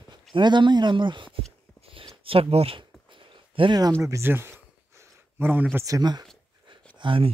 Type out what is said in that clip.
एकदमै राम्रो सकभर धेरै राम्रो भिजुअल बनाउने पक्षमा हामी।